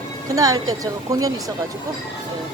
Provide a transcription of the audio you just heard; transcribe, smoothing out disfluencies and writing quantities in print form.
그날 때 제가 공연이 있어가지고. 예.